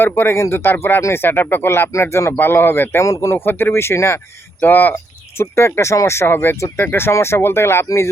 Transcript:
পরে কিন্তু তারপরে আপনি সেট আপটা করলে আপনার জন্য ভালো হবে, তেমন কোনো ক্ষতির বিষয় না। তো ছোট্ট একটা সমস্যা হবে, ছোট্ট একটা সমস্যা বলতে গেলে আপনি।